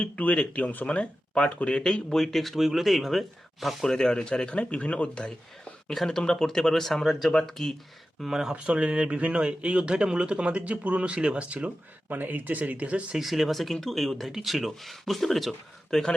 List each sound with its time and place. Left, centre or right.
0.3 s speech: left
1.3 s speech: left
2.2 s speech: centre
3.8 s speech: centre
6.1 s speech: centre
8.3 s speech: centre
8.5 s speech: right
12.0 s speech: right
13.1 s speech: centre